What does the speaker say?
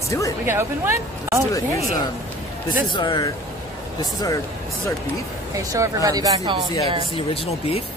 Let's do it. We can open one? Let's do it. This is our beef. Hey, show everybody back home. This is the original beef.